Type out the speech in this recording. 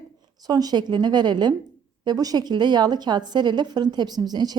Son şeklini verelim ve bu şekilde yağlı kağıt serili fırın tepsimizin içerisine.